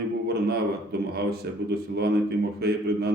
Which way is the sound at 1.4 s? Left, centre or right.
Right.